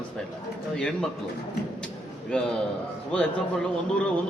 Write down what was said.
ಅನಿಸ್ತಾ ಇಲ್ಲ. ಯಾಕಂದ್ರೆ ಹೆಣ್ಮಕ್ಳು ಈಗ ಸಪೋಸ್ ಎಕ್ಸಾಂಪಲ್ ಒಂದೂರ ಒಂದು.